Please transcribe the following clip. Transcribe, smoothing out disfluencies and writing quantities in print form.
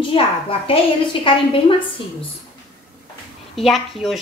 De água, até eles ficarem bem macios. E aqui eu